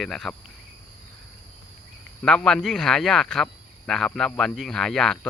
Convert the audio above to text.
นะครับ นับวันยิ่งหายากครับนะครับ นับวันยิ่งหายากต้น